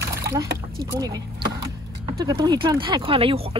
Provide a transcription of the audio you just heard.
来，进桶里面。这个东西转的太快了，又滑。